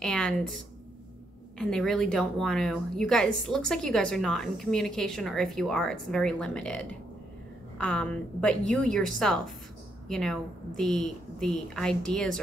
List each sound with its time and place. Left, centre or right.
0.0 s a woman's voice: centre
1.6 s a woman's voice: centre
7.8 s a woman's voice: centre